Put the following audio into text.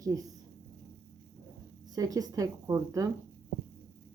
8 tek kurdum.